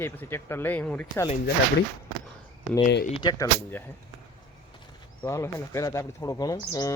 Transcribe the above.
પછી ટ્રેક્ટર લઈ હું રિક્ષા લઈને જાય આપણી ને એ ટ્રેક્ટર લઈને જાય. તો હાલો હે ને, પહેલાં તો આપણે થોડું ઘણું.